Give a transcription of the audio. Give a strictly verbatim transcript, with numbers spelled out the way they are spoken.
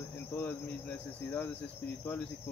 En todas mis necesidades espirituales y.